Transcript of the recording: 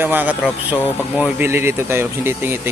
Mga katrops, so pag bumibili dito tayo, hindi tingi-tingi.